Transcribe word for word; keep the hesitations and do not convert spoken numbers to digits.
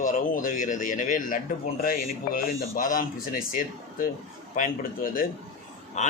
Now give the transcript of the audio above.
வரவும் உதவுகிறது. எனவே லட்டு போன்ற இனிப்புகளில் இந்த பாதாம் பிசினை சேர்த்து பயன்படுத்துவது.